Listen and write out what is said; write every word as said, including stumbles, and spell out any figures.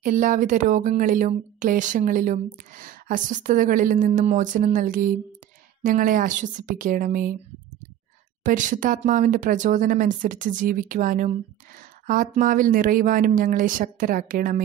എല്ലാവിധ രോഗങ്ങളിലും ക്ലേശങ്ങളിലും അസ്വസ്ഥതകളിലും നിന്നും മോചനം നൽകി ഞങ്ങളെ ആശ്വസിപ്പിക്കണമേ. പരിശുദ്ധാത്മാവിൻ്റെ പ്രചോദനമനുസരിച്ച് ജീവിക്കുവാനും ആത്മാവിൽ നിറയുവാനും ഞങ്ങളെ ശക്തരാക്കണമേ.